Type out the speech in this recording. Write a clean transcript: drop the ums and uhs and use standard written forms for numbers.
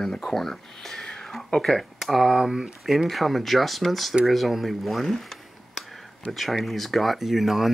In the corner. Okay, income adjustments, there is only one. The Chinese got Yunnan.